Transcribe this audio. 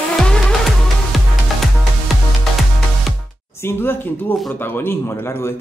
Sin dudas, quien tuvo protagonismo a lo largo de este